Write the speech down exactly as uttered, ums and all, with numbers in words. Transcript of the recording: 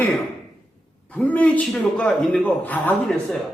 분명히 치료 효과 있는 거 다 확인했어요.